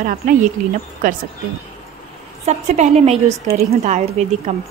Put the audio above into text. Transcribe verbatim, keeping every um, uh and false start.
आप ना ये क्लीनअप कर सकते हो। सबसे पहले मैं यूज़ कर रही हूँ the Ayurvedic.